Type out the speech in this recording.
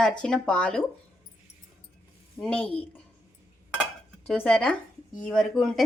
చల్లార్చిన పాలు, నెయ్యి. చూసారా, ఈ వరకు ఉంటే.